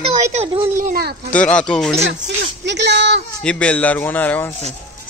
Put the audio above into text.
तो वही तो ढूंढ लेना आप। तो रात को ढूंढ निकलो। ये बेलदार कौन आ रहा है वहाँ से?